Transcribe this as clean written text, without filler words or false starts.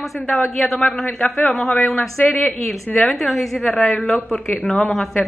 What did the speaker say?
Hemos sentado aquí a tomarnos el café, vamos a ver una serie y sinceramente no sé si cerrar el vlog porque no vamos a hacer